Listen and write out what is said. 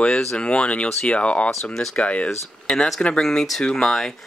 Is and 1, and you'll see how awesome this guy is. And that's going to bring me to my